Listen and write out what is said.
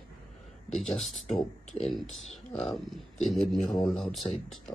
They just stopped and they made me roll outside.